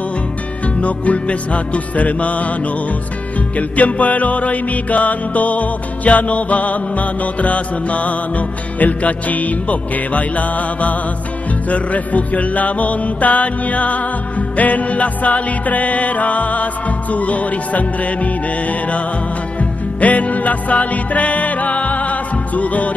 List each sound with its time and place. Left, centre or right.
0.7 s music: left
3.5 s music: left